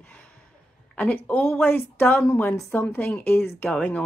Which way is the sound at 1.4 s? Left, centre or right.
Left.